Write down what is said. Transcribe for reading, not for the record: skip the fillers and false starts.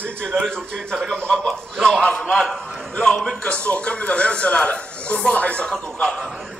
Intay nala joogtay, inta naga maqanba, Ilaahu caafimaad. Ilaahu mid kastoo ka mida reer Salaala kurbada haysa ka dulqaad.